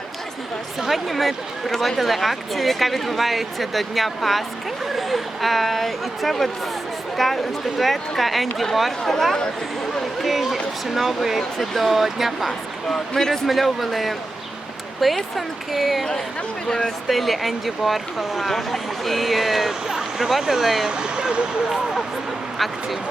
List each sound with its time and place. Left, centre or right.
0.8 s speech: centre
10.2 s a sound: centre
10.9 s speech: centre
12.9 s speech: centre
16.6 s speech: centre
17.1 s speech: centre
20.9 s speech: right
22.5 s speech: centre